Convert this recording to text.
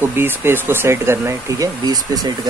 तो 20 पे इसको सेट करना है, ठीक है, 20 पे सेट।